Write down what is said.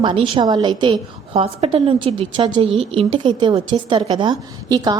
మనీషా వాళ్ళైతే హాస్పిటల్ నుంచి డిశ్చార్జ్ అయ్యి ఇంటికైతే వచ్చేస్తారు కదా. ఇక.